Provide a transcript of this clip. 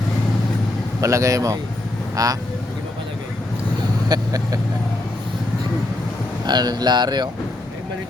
Palagay mo. Ha? Hindi mapalagay. Ano, Larry, oh. Eh, mali.